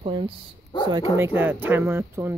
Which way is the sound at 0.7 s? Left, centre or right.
Centre.